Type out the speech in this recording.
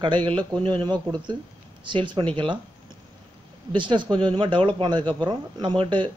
கடைகளில் கொஞ்சம் கொஞ்சமாக கொடுத்து சேல்ஸ் பண்ணிக்கலாம். பிஸ்னஸ் கொஞ்சம் கொஞ்சமாக டெவலப் ஆனதுக்கப்புறம் நம்மகிட்ட.